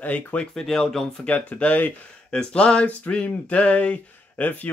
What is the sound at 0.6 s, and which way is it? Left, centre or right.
Speech, centre.